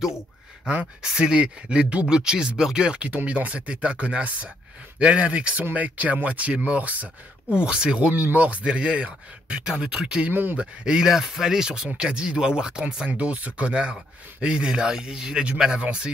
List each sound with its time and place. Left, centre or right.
1.0 s speech: centre; by 7.1 s right
7.4 s speech: centre
8.1 s speech: right; by 11.1 s centre
11.1 s speech: centre; by 16.1 s right